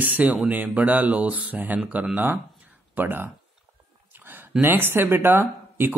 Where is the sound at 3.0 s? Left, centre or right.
Right.